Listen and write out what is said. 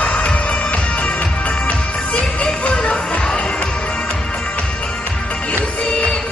City full of life. You see.